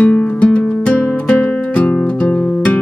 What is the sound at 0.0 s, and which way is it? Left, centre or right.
Music, left.